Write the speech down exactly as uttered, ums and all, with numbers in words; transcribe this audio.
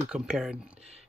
Compare and